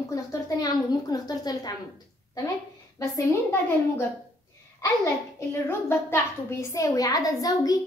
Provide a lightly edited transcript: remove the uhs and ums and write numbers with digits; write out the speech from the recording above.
ممكن اختار تاني عمود، ممكن اختار تالت عمود، تمام. بس منين بقى الموجب؟ قال لك اللي الرتبة بتاعته بيساوي عدد زوجي.